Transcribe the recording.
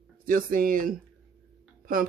Still seeing pumpkin.